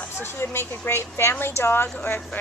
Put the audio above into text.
So she would make a great family dog or for